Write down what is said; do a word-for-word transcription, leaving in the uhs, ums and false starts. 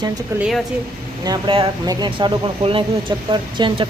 Chain ચક્કર લઈ આવ્યા છીએ અને આપણે આ મેગ્નેટ સાડો પણ ખોલી નાખ્યો છે. ચક્કર, ચેન ચક્કર.